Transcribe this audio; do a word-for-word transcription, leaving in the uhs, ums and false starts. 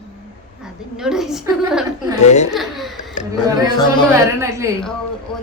അത് എന്നോട് ചോദിച്ചു. ഏ? കുറേ ദിവസം കൊണ്ട് വരണല്ലേ? ഓ.